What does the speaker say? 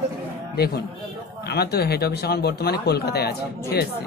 দেখুন, আমার তো হেড অফিস এখন বর্তমানে কলকাতায় আছে, ঠিক আছে।